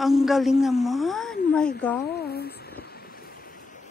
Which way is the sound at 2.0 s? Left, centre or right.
Left.